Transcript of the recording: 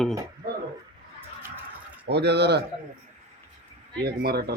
हो द्या जरा एक मराठा.